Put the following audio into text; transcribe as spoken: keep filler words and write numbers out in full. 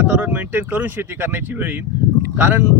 वातावरण मेंटेन करून शेती करण्याची वेळ येईल, कारण.